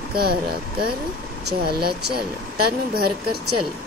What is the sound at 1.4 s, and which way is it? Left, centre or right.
Speech, right.